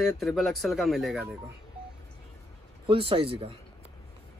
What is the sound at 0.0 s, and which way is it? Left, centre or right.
Speech, centre.